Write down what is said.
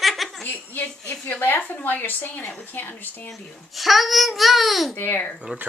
If you're laughing while you're saying it, we can't understand you. There.